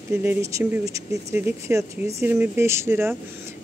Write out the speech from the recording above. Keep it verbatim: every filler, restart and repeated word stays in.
Için bir buçuk litrelik fiyatı yüz yirmi beş lira.